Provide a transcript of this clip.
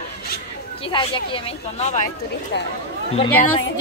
Quizás de aquí de México no va, es turista. Porque ya